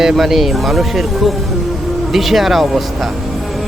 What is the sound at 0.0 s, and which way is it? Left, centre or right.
Speech, centre.